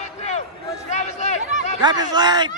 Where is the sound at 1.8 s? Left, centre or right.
Centre.